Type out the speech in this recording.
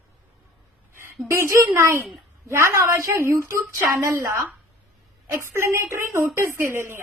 DG9 या नावाच्या YouTube चॅनलला एक्सप्लेनेटरी नोटीस गेलेली.